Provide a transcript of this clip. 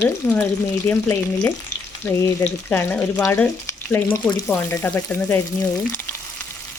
ഒരു മീഡിയം ഫ്ലെയിമിൽ ഫ്രൈ ചെയ്തെടുക്കുകയാണ്. ഒരുപാട് ഫ്ലെയിം കൂടി പോകണ്ട കേട്ടോ, പെട്ടെന്ന് കരിഞ്ഞു പോകും.